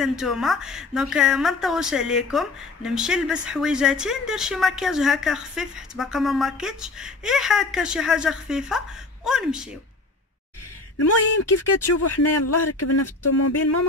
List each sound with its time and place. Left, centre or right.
0.0 s a woman's voice: centre
11.0 s speech: left